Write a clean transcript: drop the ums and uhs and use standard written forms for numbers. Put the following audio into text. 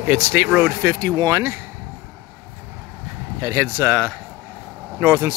It's State Road 51. It heads north and